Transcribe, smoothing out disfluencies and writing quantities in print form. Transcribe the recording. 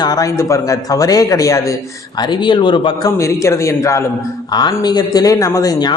ஆராய்ந்து பாருங்க, தவறே கிடையாது. அறிவியல் ஒரு பக்கம் இருக்கிறது என்றாலும் ஆன்மீகத்திலே நமது